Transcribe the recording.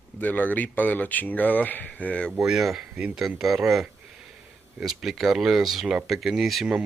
De la gripa de la chingada, voy a intentar explicarles la pequeñísima.